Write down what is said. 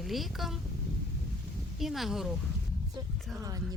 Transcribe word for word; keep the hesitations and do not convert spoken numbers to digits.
Ліком і на горох. Це ранні.